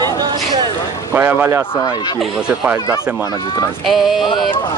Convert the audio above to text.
Qual é a avaliação aí que você faz da semana de trânsito?